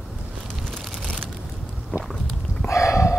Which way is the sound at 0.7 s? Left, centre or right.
Centre.